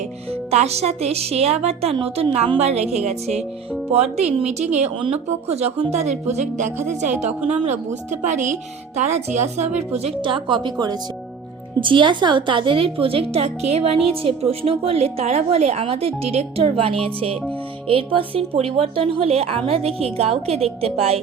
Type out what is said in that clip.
তার সাথে সে আবার তার নতুন নাম্বার রেখে গেছে। পরদিন মিটিংয়ে অন্য পক্ষ যখন তাদের প্রজেক্ট দেখাতে যায়, তখন আমরা বুঝতে পারি তারা জিয়াসাওয়ের প্রজেক্টটা কপি করেছে। জিয়াসাও তাদের এই প্রজেক্টটা কে বানিয়েছে প্রশ্ন করলে তারা বলে আমাদের ডিরেক্টর বানিয়েছে। এরপর সিন পরিবর্তন হলে আমরা দেখি গাওকে দেখতে পাই।